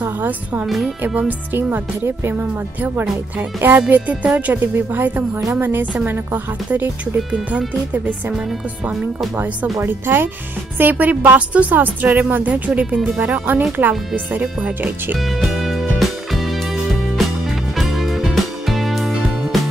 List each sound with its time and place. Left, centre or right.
1.0 s speech: right
1.7 s speech: right
2.8 s speech: right
7.5 s speech: centre
9.8 s speech: right
15.1 s music: centre
17.7 s music: centre